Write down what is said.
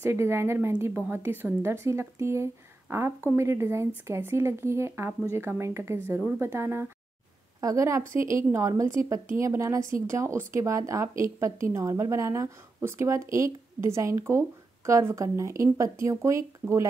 से डिज़ाइनर मेहंदी बहुत ही सुंदर सी लगती है। आपको मेरी डिज़ाइंस कैसी लगी है आप मुझे कमेंट करके ज़रूर बताना। अगर आपसे एक नॉर्मल सी पत्तियां बनाना सीख जाओ, उसके बाद आप एक पत्ती नॉर्मल बनाना, उसके बाद एक डिज़ाइन को कर्व करना है, इन पत्तियों को एक गोलाई।